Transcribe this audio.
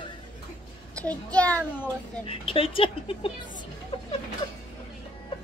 결제한 모습. 결제한 모습.